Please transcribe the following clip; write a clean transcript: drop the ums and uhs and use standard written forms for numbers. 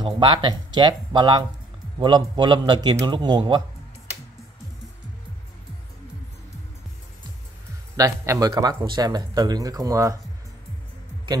Hòn bát này, chép, ba lăng, volume, volume là kìm luôn lúc nguồn quá. Đây em mời các bác cùng xem này, từ những cái khung cái.